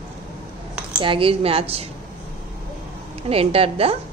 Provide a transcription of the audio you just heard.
Tag is match and enter the.